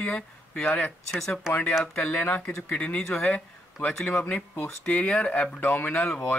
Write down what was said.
है। तो यार अच्छे से पॉइंट याद कर लेना कि जो किडनी जो है वो एक्चुअली में अपनी posterior abdominal wall.